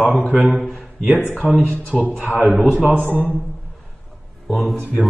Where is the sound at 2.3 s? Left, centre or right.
Right.